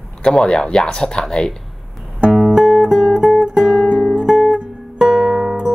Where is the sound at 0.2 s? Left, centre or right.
Centre.